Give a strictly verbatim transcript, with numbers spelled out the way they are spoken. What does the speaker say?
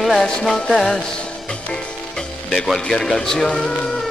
Las notas de cualquier canción.